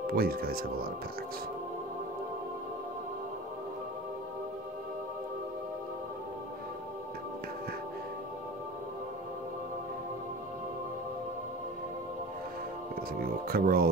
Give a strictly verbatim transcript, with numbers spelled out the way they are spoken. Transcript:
Boy, these guys have a lot of packs. So we will cover all.